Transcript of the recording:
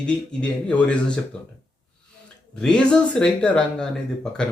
ఇది ఇది అని ఎవరు రీజన్స్ చెప్తుంటారు. రీజన్స్ రైటా రాంగా అనేది పక్కన.